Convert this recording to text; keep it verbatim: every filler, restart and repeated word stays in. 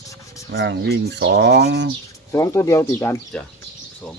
ล่างวิ่งสอง สองตัวเดียวติจาน จ้ะสอง